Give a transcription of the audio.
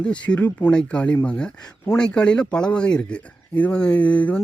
சிறு பூனைக்காளிம்பாங்க. பூனைக்காளியில் பல வகை இருக்குது. இது வந்து.